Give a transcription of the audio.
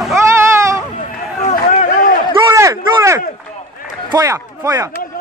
Oh! Dule, Dule! Feuer, Feuer!